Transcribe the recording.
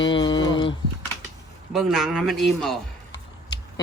เบิ่งหนังให้มันอิ่มเอา